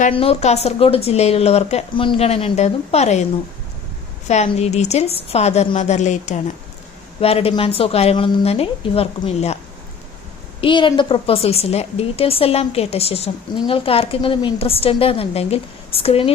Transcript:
കണ്ണൂർ, കാസർഗോഡ് ജില്ലയിലുള്ളവർക്ക് മുൻഗണന ഉണ്ടെന്നും പറയുന്നു. Family details father, mother late ആണ്. വേറെ ഡിമാൻഡ്സോ കാര്യങ്ങളൊന്നും തന്നെ ഇവർക്കുമില്ല. ഈ രണ്ട് പ്രൊപ്പോസൽസിലെ ഡീറ്റെയിൽസ് എല്ലാം കേട്ട ശേഷം നിങ്ങൾക്ക് ആർക്കെങ്കിലും ഇൻട്രസ്റ്റ് ഉണ്ട് എന്നുണ്ടെങ്കിൽ സ്ക്രീനിൽ